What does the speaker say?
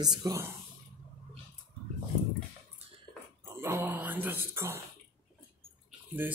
Let's go. Oh, let's go.